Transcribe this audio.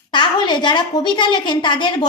তাহলে যারা কবিতা লেখেন তাদের।